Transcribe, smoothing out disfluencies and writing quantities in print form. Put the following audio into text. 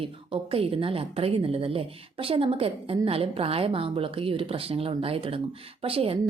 ഒക്കെ ഇരുന്നാൽ അത്രയും നല്ലതല്ലേ. പക്ഷേ നമുക്ക് എന്നാലും പ്രായമാകുമ്പോഴൊക്കെ ഈ ഒരു പ്രശ്നങ്ങൾ ഉണ്ടായി തുടങ്ങും. പക്ഷേ.